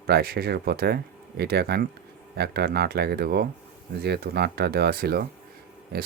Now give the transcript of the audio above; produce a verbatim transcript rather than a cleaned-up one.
প্রায় শেষের পথে। এটা এখন একটা নাট লাগিয়ে দেবো, যেহেতু নাটটা দেওয়া ছিল।